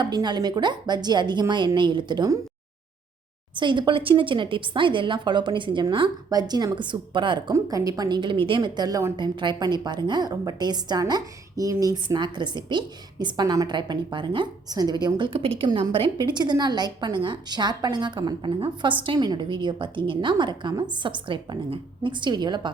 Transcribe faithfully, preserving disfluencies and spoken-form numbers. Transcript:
அப்படின்னாலுமே கூட பஜ்ஜி அதிகமாக எண்ணெய் இழுத்துடும். ஸோ இது போல் சின்ன சின்ன டிப்ஸ் தான். இதெல்லாம் ஃபாலோ பண்ணி செஞ்சோம்னா பஜ்ஜி நமக்கு சூப்பராக இருக்கும். கண்டிப்பாக நீங்களும் இதே மெத்தடில் one time try பண்ணி பாருங்கள். ரொம்ப டேஸ்ட்டான evening snack recipe, miss பண்ணாமல் ட்ரை பண்ணி பாருங்கள். ஸோ இந்த வீடியோ உங்களுக்கு பிடிக்கும் நம்புறேன். பிடிச்சதுன்னா லைக் பண்ணுங்கள், ஷேர் பண்ணுங்கள், கமெண்ட் பண்ணுங்கள். ஃபஸ்ட் டைம் என்னோடய வீடியோ பார்த்தீங்கன்னா மறக்காமல் சப்ஸ்கிரைப் பண்ணுங்கள். நெக்ஸ்ட் வீடியோவில் பார்க்கலாம்.